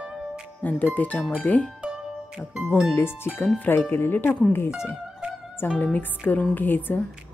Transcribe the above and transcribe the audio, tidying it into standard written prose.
नंतर त्याच्यामध्ये boneless chicken fry केलेले टाकून घ्यायचे. चांगलं मिक्स करून घ्यायचं.